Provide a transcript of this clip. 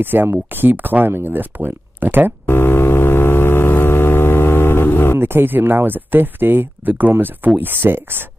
KTM will keep climbing at this point, okay? The KTM now is at 50, the Grom is at 46.